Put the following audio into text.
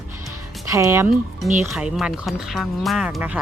แถมมีไขมันค่อนข้างมากนะคะ